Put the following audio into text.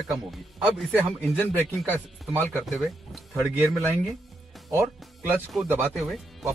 कम होगी। अब इसे हम इंजन ब्रेकिंग का इस्तेमाल करते हुए थर्ड गियर में लाएंगे और क्लच को दबाते हुए।